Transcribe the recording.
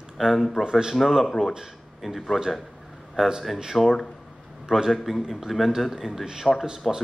And professional approach in the project has ensured project being implemented in the shortest possible.